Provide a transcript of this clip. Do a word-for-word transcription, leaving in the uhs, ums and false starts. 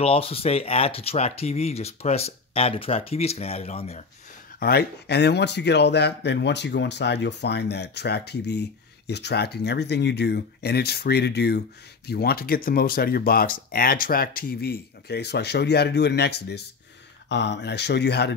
It'll also say add to Track T V. Just press add to Track T V. It's gonna add it on there. All right. And then once you get all that, then once you go inside, you'll find that Track T V is tracking everything you do, and it's free to do. If you want to get the most out of your box, add Track T V. Okay. So I showed you how to do it in Exodus, um, and I showed you how to